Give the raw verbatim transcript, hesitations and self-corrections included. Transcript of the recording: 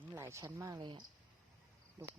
หลายชั้นมากเลยอะ ดก